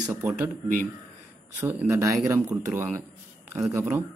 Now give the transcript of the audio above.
Supported beam. So இந்த diagram கொடுத்துருவாங்க. அதுக்கப்புறம்.